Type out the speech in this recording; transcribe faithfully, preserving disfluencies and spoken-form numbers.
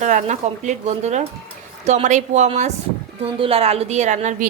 রান্না কমপ্লিট বন্ধুরা। তো আমার এই পোয়া মাছ, ধুন্দুল আর আলু দিয়ে রান্নার।